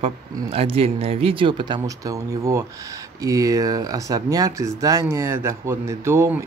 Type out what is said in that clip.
Отдельное видео, потому что у него и особняк, и здание, доходный дом.